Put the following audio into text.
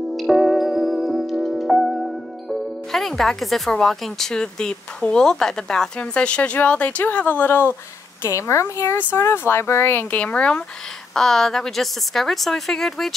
Heading back as if we're walking to the pool by the bathrooms I showed you all. They do have a little game room here, sort of library and game room that we just discovered, so we figured we'd